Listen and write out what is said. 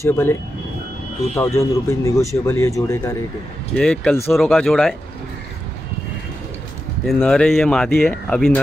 है, 2000 rupees negotiable ये जोड़े का रेट है। ये कलसोरों का जोड़ा है, ये नर है, ये मादी है। अभी नर।